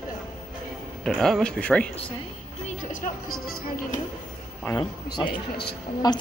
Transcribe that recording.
Don't know, it must be free. Say? It's not because of the, how do you know? I know. You see, it's